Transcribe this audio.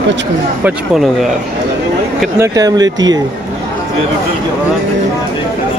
55,000। कितना टाइम लेती है?